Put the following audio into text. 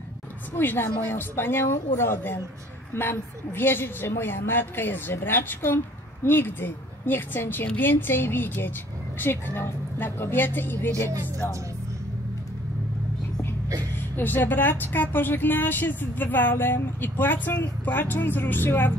Spójrz na moją wspaniałą urodę. Mam uwierzyć, że moja matka jest żebraczką? Nigdy nie chcę cię więcej widzieć, krzyknął na kobietę i wybiegł z domu. Żebraczka pożegnała się z drwalem i płacząc ruszyła w